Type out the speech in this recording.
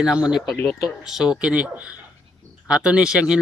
Namo ni pagluto. So kini ato ni siyang.